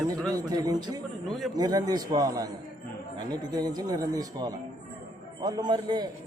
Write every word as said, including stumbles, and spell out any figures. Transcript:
అన్నిటికీ తెగించి నిర్ణయం తీసుకోవాలి. అన్నిటికీ తెగించి నిర్ణయం తీసుకోవాలి వాళ్ళు. మరి.